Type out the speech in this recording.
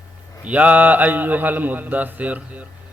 ইয়া আইয়ুহাল মুদ্দাসসির।